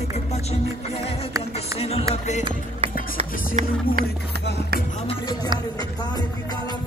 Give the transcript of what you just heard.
Che bacia i miei piedi anche se non la vedi, sentisse il rumore che fa, amare, odiare, lottare, viva la